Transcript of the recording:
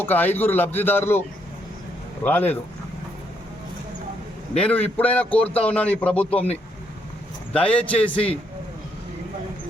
ఒక 5 లబ్ధిదారులు రాలేదు. నేను ఇప్పుడైనా కోరుతా ఉన్నాను ఈ ప్రభుత్వంని, దయచేసి.